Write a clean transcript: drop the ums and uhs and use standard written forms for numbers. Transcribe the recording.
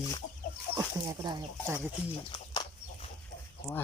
ยังไงก็ได้ครับใส่ที่ หัว